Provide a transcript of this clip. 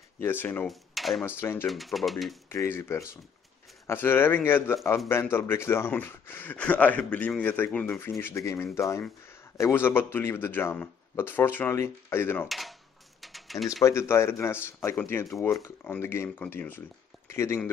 Yes, I know, I am a strange and probably crazy person. After having had a mental breakdown, I believing that I couldn't finish the game in time, I was about to leave the jam, but fortunately I did not. And despite the tiredness, I continued to work on the game continuously, creating the